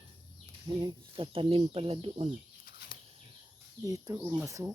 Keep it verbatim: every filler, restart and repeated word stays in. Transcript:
May tatanim pala doon. Dito umasok.